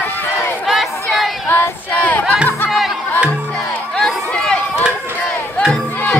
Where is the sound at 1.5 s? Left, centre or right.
Left.